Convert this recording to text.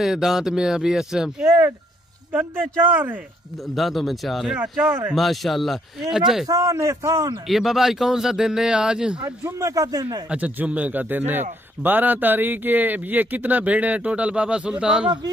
दांत में अभी इस ये दंदे चार है। दांतों में चार है। चार है माशाअल्लाह। अच्छा सान है, सान। ये बाबा आज कौन सा दिन है? आज जुम्मे का दिन है। अच्छा जुम्मे का दिन है, 12 तारीख। ये कितना भेड़े हैं टोटल बाबा सुल्तान?